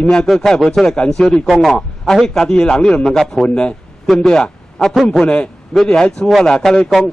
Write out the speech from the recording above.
名阁较无出来共小弟讲哦，啊，彼家己的人你毋通共喷呢，对毋对啊？啊，喷喷的，欲你来处罚啦，较咧讲。